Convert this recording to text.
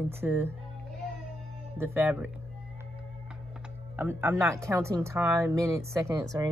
Into the fabric. I'm not counting time, minutes, seconds, or